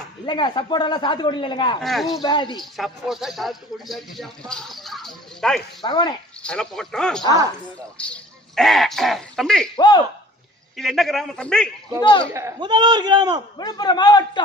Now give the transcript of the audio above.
இல்லங்க, சப்போட்டா எல்லாம் சாத்துக்குடி இல்லங்க, பூபதி. சப்போட்டா சாத்துக்குடி. டேய் பகவானே, அதெல்லாம் போகட்டும். தம்பி, ஓ, இது என்ன கிராமம் தம்பி? முதலூர் கிராமம், விழுப்புரம் மாவட்டம்.